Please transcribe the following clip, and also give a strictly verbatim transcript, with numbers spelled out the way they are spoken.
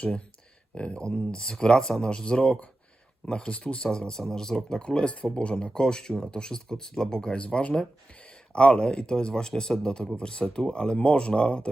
On zwraca nasz wzrok na Chrystusa, zwraca nasz wzrok na Królestwo Boże, na Kościół, na to wszystko, co dla Boga jest ważne. Ale, i to jest właśnie sedno tego wersetu, ale można